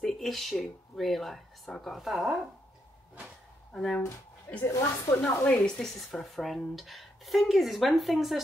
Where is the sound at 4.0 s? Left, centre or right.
Left.